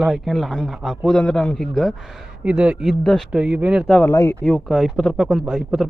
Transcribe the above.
ಹಾಕ್ಯಲ್ಲ ಹಂಗೆ ಹಾಕುದಂದ್ರೆ ನಂಗೆ ಹಿಗ್ಗು. ಇದು ಇದ್ದಷ್ಟು ಇವೇನು ಇರ್ತಾವಲ್ಲ, ಇವಕ್ಕೆ 20 ರೂಪಾಯ್ಗೆ ಒಂದು 20.